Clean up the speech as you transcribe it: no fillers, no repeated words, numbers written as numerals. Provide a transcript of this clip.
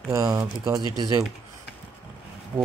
because it is a